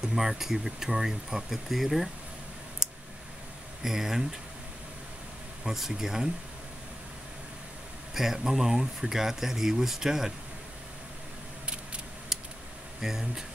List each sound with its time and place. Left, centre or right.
0.0 s speech: centre
3.8 s speech: centre
5.6 s speech: centre
8.1 s speech: centre
11.6 s a sound: right
12.3 s a sound: centre
13.0 s speech: centre